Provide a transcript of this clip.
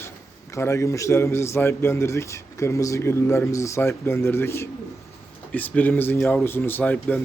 Kara gümüşlerimizi sahiplendirdik. Kırmızı güllülerimizi sahiplendirdik. İspirimizin yavrusunu sahiplendirdik.